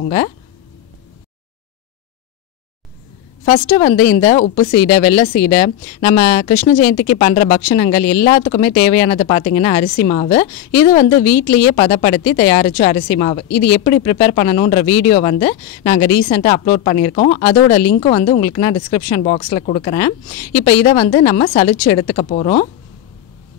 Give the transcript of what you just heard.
First வந்து இந்த உப்பு சீடை, வெள்ளை சீடை, நம்ம கிருஷ்ண ஜெயந்திக்கு பண்ணுற பக்ஷணங்கள் எல்லாத்துக்குமே தேவையானது பார்த்திங்கன்னா அரிசி மாவு. இது வந்து வீட்லேயே பதப்படுத்தி தயாரித்த அரிசி மாவு. இது எப்படி ப்ரிப்பேர் பண்ணணுன்ற வீடியோ வந்து நாங்கள் ரீசெண்டாக அப்லோட் பண்ணியிருக்கோம். அதோட லிங்க்கும் வந்து உங்களுக்கு நான் டிஸ்கிரிப்ஷன் பாக்ஸில் கொடுக்குறேன். இப்போ இதை வந்து நம்ம சலிச்சு எடுத்துக்க போகிறோம்.